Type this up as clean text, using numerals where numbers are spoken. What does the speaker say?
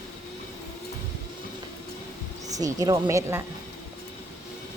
4 กิโลเมตรละ